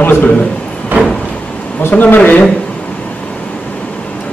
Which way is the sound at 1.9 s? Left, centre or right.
Left.